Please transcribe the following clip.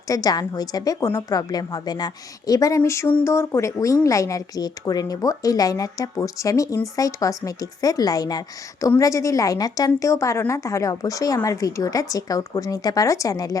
ডান হয়ে যাবে, কোনো প্রবলেম হবে না। এবার আমি সুন্দর করে wing liner create করে নেব। এই লাইনারটা পরছি আমি ইনসাইট কসমেটিক্সের লাইনার। তোমরা যদি লাইনার টানতেও পারো না, তাহলে অবশ্যই আমার ভিডিওটা চেক আউট করে নিতে পারো, চ্যানেলে।